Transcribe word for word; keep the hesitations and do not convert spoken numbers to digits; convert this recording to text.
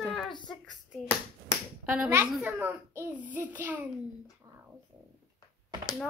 Sixty. أنا بظن Maximum is ten thousand. No.